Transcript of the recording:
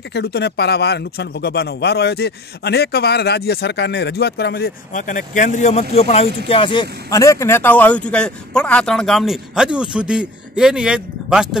ખેડૂતોને પારાવાર નુકસાન ભોગવવાનો વારો આવ્યો છે. અનેક વાર રાજ્ય સરકારને રજૂઆત કરવામાં છે અને કેન્દ્રીય મંત્રીઓ પણ આવી ચૂક્યા છે, અનેક નેતાઓ આવી ચૂક્યા છે, પણ આ ત્રણ ગામની હજુ સુધી એની એ વાસ્તવિક.